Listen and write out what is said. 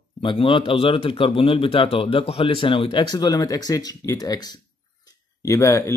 مجموعة أو ذره الكربونيل بتاعته اهو، ده كحول ثانوي، يتاكسد ولا ما يتاكسدش؟ يتاكسد. يبقى.